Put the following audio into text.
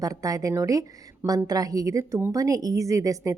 ಬರ್ತಾ ಇದೆ ನೋಡಿ. ಮಂತ್ರ ಹೀಗಿದೆ, ತುಂಬಾ ಈಸಿ ಇದೆ ಸ್ನೇಹಿತರೆ.